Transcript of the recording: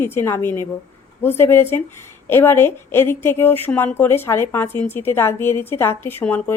নিচে নামিয়ে নেব। বুঝতে পেরেছেন? এবারে এদিক থেকেও সমান করে 5.5 ইঞ্চিতে দাগ দিয়ে দিচ্ছি, দাগটি সমান করে।